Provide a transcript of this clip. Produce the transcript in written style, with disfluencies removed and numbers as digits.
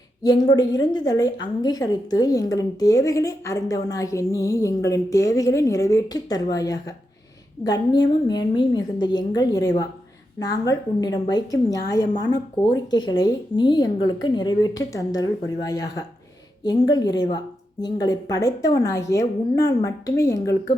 எங்களுடைய இறைஞ்சுதலை அங்கீகரித்து எங்களின் தேவைகளை அறிந்தவனாகிய நீ எங்களின் தேவைகளை நிறைவேற்றித் தருவாயாக. கண்ணியமும் மேன்மையும் மிகுந்த எங்கள் இறைவா, நாங்கள் உன்னிடம் வைக்கும் நியாயமான கோரிக்கைகளை நீ எங்களுக்கு நிறைவேற்றி தந்தருள் புரிவாயாக. எங்கள் இறைவா, எங்களை படைத்தவனாகிய உன்னால் மட்டுமே எங்களுக்கு.